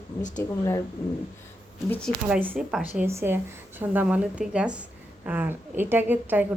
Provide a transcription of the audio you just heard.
মিষ্টি কুমড়ার বিচি ফেলাইছি, পাশে এসে সন্ধ্যা মালতী গাছ। আর এটাকে ট্রাই।